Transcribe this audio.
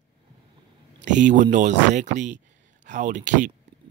He would know exactly how to keep.